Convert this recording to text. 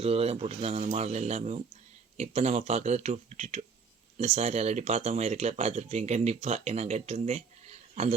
ரூபா தான் போட்டிருந்தாங்க அந்த மாடல் எல்லாமே. இப்போ நம்ம பார்க்குறது 252. இந்த சாரி ஆல்ரெடி பார்த்த மாதிரி இருக்கல, பார்த்துருப்பீங்க கண்டிப்பாக. நான் கட்டிருந்தேன் அந்த.